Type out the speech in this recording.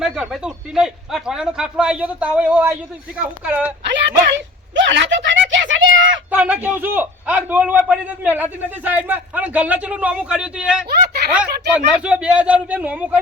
ઘરમાં તો ઉઠતી નહીં. અઠવાડિયાનો ખાટલો આવી ગયો તો તાવ એવો આવી ગયો તો શીખા શું કરે? અલ્યા, ડોલા તો કને કે છે લ્યા? તને કેવું છું, આ ડોલ હોય પડી તો મેલાતી નથી સાઈડમાં અને ગલ્લા ચેલું નોમું કર્યું તું એ. ઓ, તારા 1500 2000 રૂપિયા નોમું.